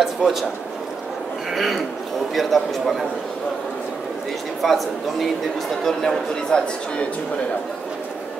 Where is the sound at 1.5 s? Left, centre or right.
Centre.